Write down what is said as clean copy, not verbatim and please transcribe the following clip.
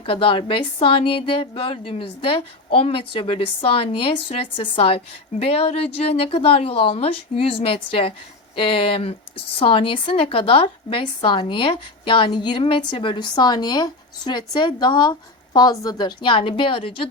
Kadar 5 saniyede böldüğümüzde 10 metre bölü saniye sürate sahip. B aracı ne kadar yol almış? 100 metre. Saniyesi ne kadar? 5 saniye. Yani 20 metre bölü saniye sürate daha fazladır. Yani B aracı.